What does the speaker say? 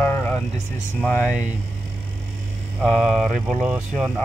And this is my Revolution.